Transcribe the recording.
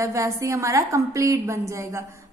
वैसे ही हमारा कंप्लीट बन जाएगा।